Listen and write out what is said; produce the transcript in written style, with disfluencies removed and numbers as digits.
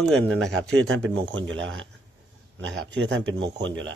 เงินนะครับ ชื่อท่านเป็นมงคลอยู่แล้วฮะ นะครับ ชื่อท่านเป็นมงคลอยู่แล้ว